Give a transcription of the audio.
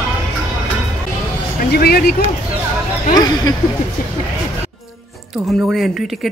हाँ जी भैया ठीक हो? तो हम लोगों ने एंट्री टिकट।